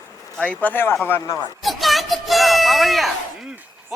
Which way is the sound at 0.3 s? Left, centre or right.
Centre.